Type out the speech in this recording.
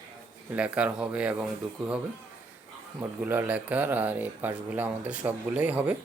Lacquer হবে এবং ডুকু হবে। বোর্ডগুলো লেকার, আর এই পাশগুলো আমাদের সবগুলোই হবে।